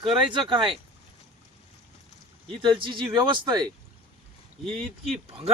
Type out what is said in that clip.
करायचं काय? इथलची जी व्यवस्था आहे ही इतकी भंगार.